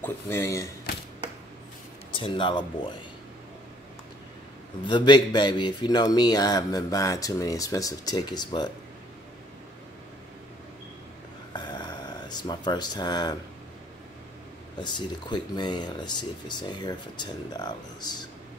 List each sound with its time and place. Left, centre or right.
0.0 s speech: centre
2.1 s speech: left
4.8 s speech: centre
11.5 s a sound: centre
14.8 s speech: centre